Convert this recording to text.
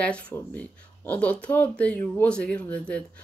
Died for me. On the third day, you rose again from the dead.